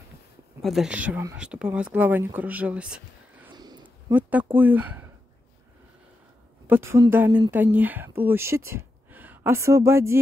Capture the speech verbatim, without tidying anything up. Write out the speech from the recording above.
Подальше вам, чтобы у вас голова не кружилась. Вот такую под фундамент они площадь освободили.